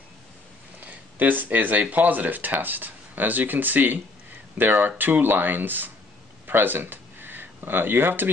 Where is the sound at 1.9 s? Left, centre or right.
Right.